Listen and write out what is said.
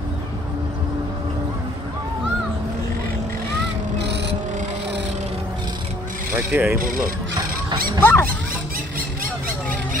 Right there, Abel, look. What?